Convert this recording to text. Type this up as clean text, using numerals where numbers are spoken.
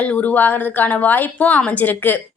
உருவாகிறதுக்கான வாய்ப்பும் அமைஞ்சிருக்கு.